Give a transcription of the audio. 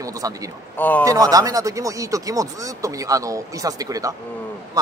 本さん的には。っていうのはダメな時もいい時もずっといさせてくれた。ま